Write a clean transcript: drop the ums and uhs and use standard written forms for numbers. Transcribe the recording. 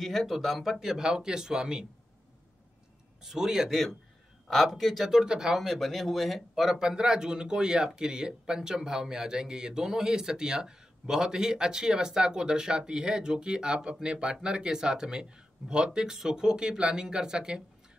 है तो दाम्पत्य भाव के स्वामी सूर्य देव आपके चतुर्थ भाव में बने हुए हैं और 15 जून को ये आपके लिए पंचम भाव में आ जाएंगे। ये दोनों ही स्थितियां बहुत ही अच्छी अवस्था को दर्शाती है, जो कि आप अपने पार्टनर के साथ में भौतिक सुखों की प्लानिंग कर सकें।